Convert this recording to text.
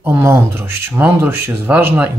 O mądrość. Mądrość jest ważna i